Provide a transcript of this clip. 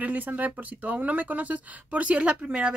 Es Lisandra, por si tú aún no me conoces, por si es la primera vez.